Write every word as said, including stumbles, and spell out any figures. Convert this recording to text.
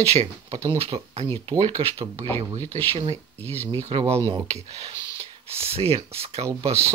Потому что они только что были вытащены из микроволновки. Сыр с колбасой.